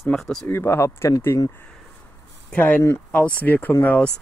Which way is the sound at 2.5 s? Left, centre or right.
Left.